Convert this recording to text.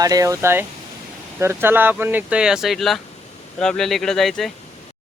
गाडी होत आहे. तर चला, आपण निघतोय या साईडला. तर आपल्याला इकडे जायचंय.